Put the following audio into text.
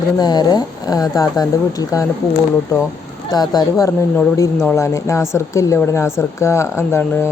നേരെ താത്താന്റെ വീട്ടിലേക്ക് അങ്ങനെ പോവുള്ളൂ കേട്ടോ. താത്താർ പറഞ്ഞു എന്നോട് ഇവിടെ ഇരുന്നോളാൻ. നാസർക്കില്ല ഇവിടെ, നാസർക്ക എന്താണ്.